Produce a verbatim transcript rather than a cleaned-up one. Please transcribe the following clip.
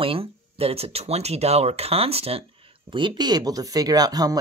That it's a twenty dollar constant, we'd be able to figure out how much.